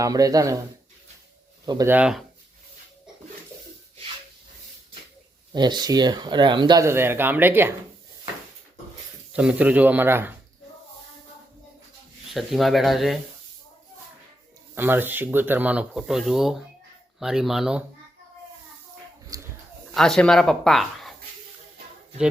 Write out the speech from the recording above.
ગામડે હતા ને તો બધા અરે અમદાવાદ હતા યાર, ગામડે ક્યાં? તો મિત્રો, જો અમારા સતીમાં બેઠા છે. અમારા સિગોતરમાંનો ફોટો જુઓ, મારી માનો. આ છે મારા પપ્પા. જે.